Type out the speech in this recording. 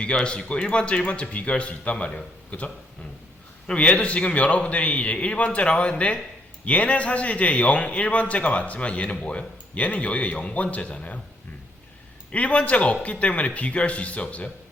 비교할 수 있고 1번째, 1번째 비교할 수 있단 말이에요. 그죠? 그럼 얘도 지금 여러분들이 이제 1번째라고 하는데 얘는 사실 이제 0, 1번째가 맞지만 얘는 뭐예요? 얘는 여기가 0번째잖아요. 1번째가 없기 때문에 비교할 수 있어요, 없어요?